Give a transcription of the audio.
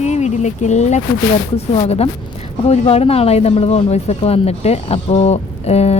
ഈ വീഡിയോയിലേക്ക് എല്ലാ കൂട്ടുകാർക്കും സ്വാഗതം. അപ്പോൾ ഒരുപാട് നാളായി നമ്മൾ വോൺ വോയിസൊക്കെ വന്നിട്ട്. അപ്പോൾ